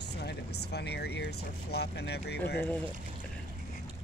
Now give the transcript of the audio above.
Last night it was funny, her ears were flopping everywhere.